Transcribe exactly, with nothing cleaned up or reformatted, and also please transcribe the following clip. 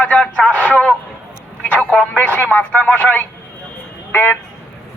হাজার চারশো কিছু কম বেশি মাস্টারমশাইদের।